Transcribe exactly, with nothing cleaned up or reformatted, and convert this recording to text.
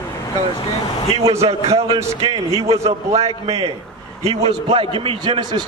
Color skin? He was a color skin. He was a black man. He was black. Give me Genesis.